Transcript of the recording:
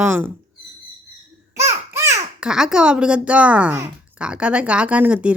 காக்காவா அப்படி கத்தும்? காக்கா தான் காக்கான்னு கத்தி.